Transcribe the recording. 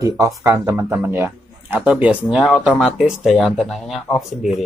Di off kan teman-teman ya. Atau biasanya otomatis daya antenanya off sendiri.